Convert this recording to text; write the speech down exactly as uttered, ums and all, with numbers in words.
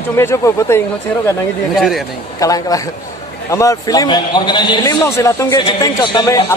Chume jo po bote ingho chero ga nangi dia kalang kalang. Amar film film long sila tungge chiteng chot tame.